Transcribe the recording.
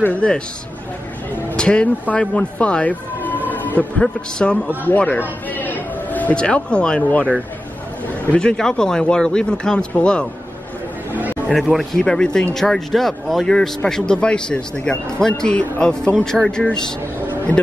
This 10515, the perfect sum of water. It's alkaline water. If you drink alkaline water, leave in the comments below. And if you want to keep everything charged up, all your special devices, they got plenty of phone chargers and